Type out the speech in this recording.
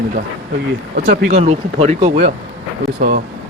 여기 어차피 이건 로프 버릴 거고요. 여기서.